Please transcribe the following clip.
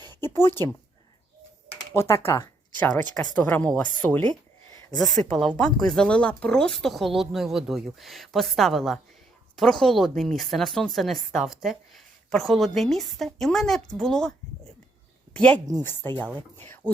І потім отака чарочка 100-грамова солі засипала в банку і залила просто холодною водою. Поставила в прохолодне місце, на сонце не ставте, прохолодне місце, і в мене було 5 днів стояли.